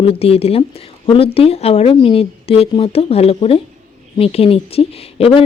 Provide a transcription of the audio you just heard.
হলুদ দিয়ে দিলাম। হলুদ দিয়ে আবারও মিনিট দুয়েক মতো ভালো করে মেখে নিচ্ছি। এবার।